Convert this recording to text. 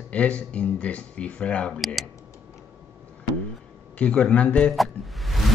Es indescifrable. Kiko Hernández.